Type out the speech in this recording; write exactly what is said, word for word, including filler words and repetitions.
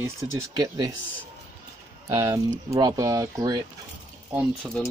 Is to just get this um, rubber grip onto the